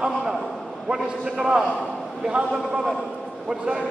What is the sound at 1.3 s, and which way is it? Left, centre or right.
A man's voice, centre.